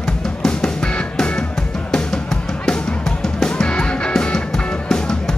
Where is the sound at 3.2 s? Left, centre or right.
Centre.